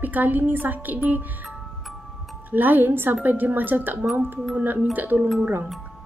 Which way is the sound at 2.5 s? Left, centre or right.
Right.